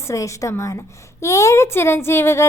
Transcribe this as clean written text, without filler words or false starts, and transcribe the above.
ശ്രേഷ്ഠമാണ്. 7 ചിരഞ്ജീവികൾ.